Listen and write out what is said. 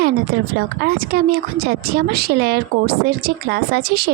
Another vlog. আর আজকে আমি এখন যাচ্ছি আমার সেলাইয়ের কোর্সের যে ক্লাস আছে।